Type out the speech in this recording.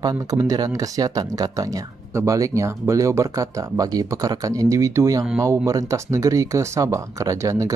Kementerian Kesihatan, katanya. Sebaliknya, beliau berkata bagi pergerakan individu yang mahu merentas negeri ke Sabah, kerajaan negeri